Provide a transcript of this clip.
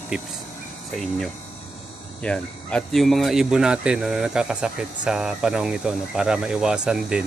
Tips sa inyo. Yan. At yung mga ibon natin na nagkakasakit sa panahong ito, no, para maiwasan din.